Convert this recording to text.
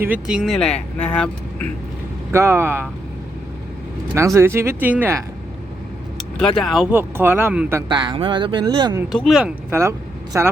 ชีวิตจริงนี่แหละนะครับ ก็ หนังสือชีวิตจริงเนี่ย ก็จะเอาพวกคอลัมน์ต่างๆ ไม่ว่าจะเป็นเรื่องทุกเรื่องสาร